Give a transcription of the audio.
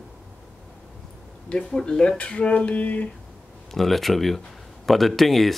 They put laterally. No, lateral view. But the thing is,